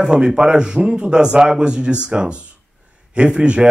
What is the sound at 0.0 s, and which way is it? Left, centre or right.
A man's voice, centre.